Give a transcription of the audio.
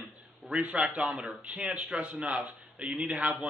Refractometer. Can't stress enough that you need to have one.